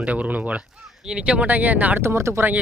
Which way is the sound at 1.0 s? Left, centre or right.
Right.